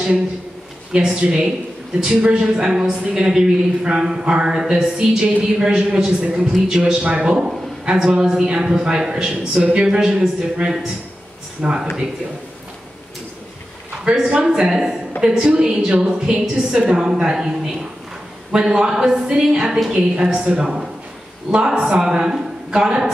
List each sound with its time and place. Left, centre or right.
0.9 s a man's voice: centre
6.4 s a man's voice: centre
14.0 s a man's voice: centre